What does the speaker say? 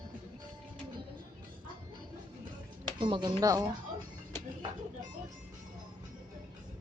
Ito maganda oh.